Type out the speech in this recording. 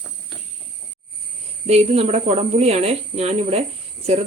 ഇത് നമ്മുടെ കുടംപുളിയാണേ. ഞാനിവിടെ.